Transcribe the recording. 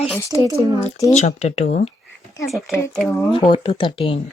First Timothy chapter 2, chapter 2, 4 to 13.